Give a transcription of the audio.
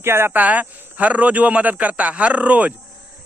KIA जाता है, हर रोज वो मदद करता है, हर रोज।